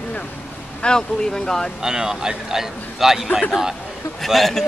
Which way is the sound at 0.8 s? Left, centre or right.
Centre.